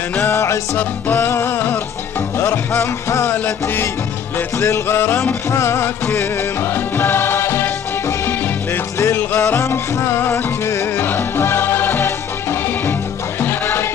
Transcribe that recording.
ناعس الطرف ارحم حالتي، ليت للغرم حاكم، ليت للغرم حاكم.